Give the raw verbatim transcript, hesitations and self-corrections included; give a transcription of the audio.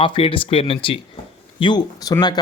Half ఏటీ square నుంచి. You సున్నా.